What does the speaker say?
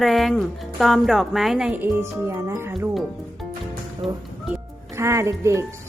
ลงตอมดอกไม้ในเอเชียนะคะลูก ค่ะเด็กๆ